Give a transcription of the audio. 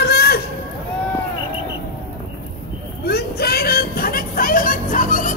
문재인은 탄핵 사유가 적어도.